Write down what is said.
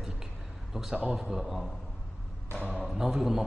Donc ça offre un environnement.